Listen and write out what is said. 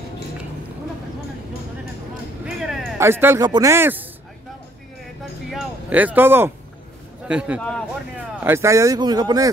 Ahí está el japonés. Es todo. Ahí está, ya dijo mi japonés.